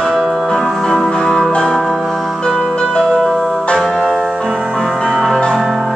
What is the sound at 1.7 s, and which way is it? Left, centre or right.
Music, centre.